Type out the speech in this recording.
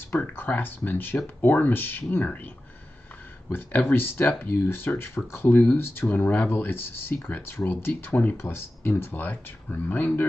Expert craftsmanship or machinery. With every step, you search for clues to unravel its secrets. Roll d20 plus intellect. Reminder.